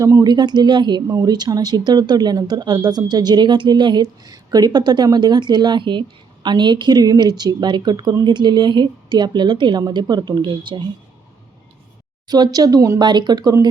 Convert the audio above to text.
मोहरी घातलेली आहे. मोहरी छान अशी तडतडल्यानंतर अर्धा चमचा जिरे घातलेले आहेत. कढीपत्ता त्यामध्ये घातलेला आहे आणि एक हिरवी मिरची बारीक कट करून घेतलेली आहे, ती आपल्याला तेलामध्ये परतून घ्यायची आहे. स्वच्छ धुवून बारीक कट करून.